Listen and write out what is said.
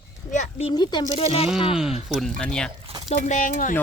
เนี่ยดินที่เต็มไปด้วยแร่ธาตุ ฝุ่นอันเนี้ย ลมแรงหน่อย